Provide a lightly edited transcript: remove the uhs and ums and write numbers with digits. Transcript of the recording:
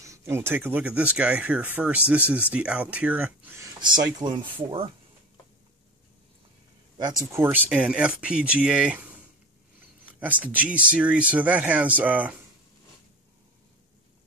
And we'll take a look at this guy here first. This is the Altera Cyclone 4. That's, of course, an FPGA. That's the G series, so that has